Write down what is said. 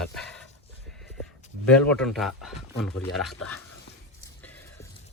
Bell বাটনটা on করিয়া রাখতা।